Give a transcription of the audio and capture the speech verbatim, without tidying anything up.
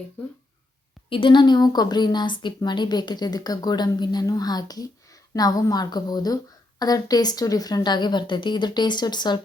ಇದನ್ನು ನೀವು ಕೊಬ್ಬರಿನ ಸ್ಕಿಪ್ ಮಾಡಿ ಬೇಕಿದ್ರೆ ಇದಕ್ಕೆ ಗೋಡಂಬಿನೂ ಹಾಕಿ ನಾವು ಮಾಡ್ಕೋಬೋದು. ಅದರ ಟೇಸ್ಟು ಡಿಫ್ರೆಂಟಾಗಿ ಬರ್ತೈತಿ. ಇದ್ರ ಟೇಸ್ಟು ಸ್ವಲ್ಪ.